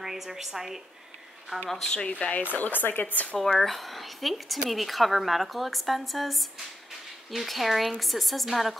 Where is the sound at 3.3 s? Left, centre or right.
Centre.